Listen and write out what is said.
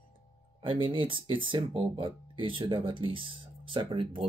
I mean, it's simple, but it should have at least separate